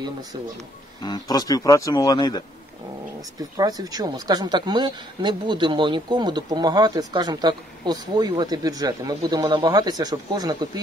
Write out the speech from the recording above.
Силами. Про співпрацю мова не йде. Співпрацю в чому? Скажімо так, ми не будемо нікому допомагати, скажімо так, освоювати бюджети. Ми будемо намагатися, щоб кожна копійка.